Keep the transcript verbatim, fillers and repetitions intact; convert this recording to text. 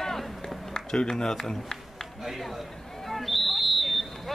Two to nothing.